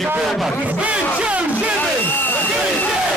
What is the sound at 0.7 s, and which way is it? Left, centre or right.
Battle cry, right.